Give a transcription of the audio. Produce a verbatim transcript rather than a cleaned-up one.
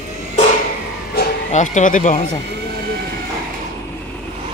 राष्ट्रपति भवन सा।